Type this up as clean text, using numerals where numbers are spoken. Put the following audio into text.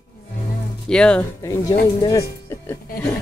Yeah, they're enjoying there.